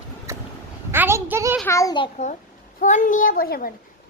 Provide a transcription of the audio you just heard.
আরেকজনের হাল দেখো, ফোন নিয়ে বসে পড়ে।